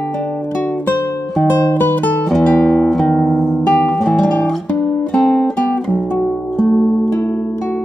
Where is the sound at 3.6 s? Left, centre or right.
Left.